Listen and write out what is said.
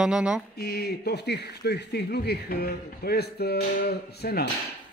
No. I to w tych długich, to jest sena.